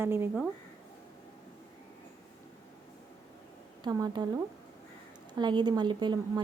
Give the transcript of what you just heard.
ఇవిగో టమాటాలు, అలాగే ఇది మల్లెపూల.